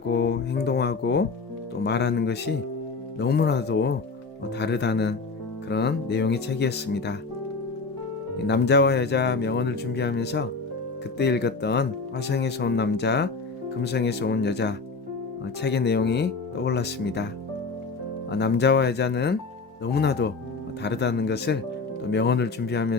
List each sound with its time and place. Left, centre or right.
0.1 s music: left
1.8 s speech: left
8.4 s speech: left
18.3 s speech: left